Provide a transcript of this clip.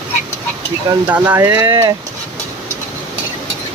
Chicken डाला है.